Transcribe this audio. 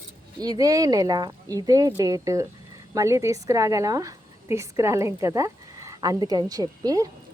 ఇదే నెల ఇదే డేట్ మళ్ళీ తీసుకురాగలమా? తీసుకురాలేం కదా. అందుకని చెప్పి.